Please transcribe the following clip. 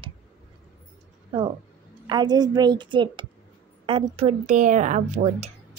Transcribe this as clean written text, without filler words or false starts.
Oh, I'll just break it and put there a wood.